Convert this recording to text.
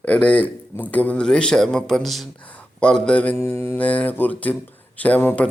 ഇടയിൽ മുഖ്യമന്ത്രി ക്ഷേമ പെൻഷൻ വർധനവിനെക്കുറിച്ചും ക്ഷേമ.